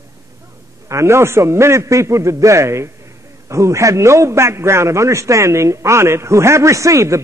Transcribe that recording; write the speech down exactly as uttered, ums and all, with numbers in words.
I know so many people today who had no background of understanding on it, who have received the